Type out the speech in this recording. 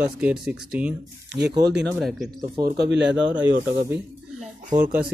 का स्क्वायर 16, ये खोल दी ना ब्रैकेट, तो 4 का भी लहदा और आयोटा का भी, 4 का।